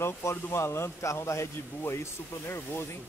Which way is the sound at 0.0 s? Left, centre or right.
Left.